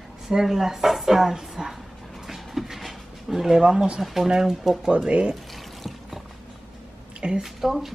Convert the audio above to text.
Hacer la salsa. Y le vamos a poner un poco de esto.